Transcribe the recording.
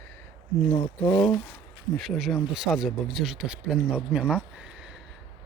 No to myślę, że ją dosadzę, bo widzę, że to jest plenna odmiana.